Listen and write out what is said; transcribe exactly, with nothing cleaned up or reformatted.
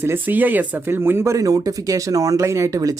C I S എഫിൽ മുൻപൊരു notification ഓൺലൈനായിട്ട് വിളിച്ച.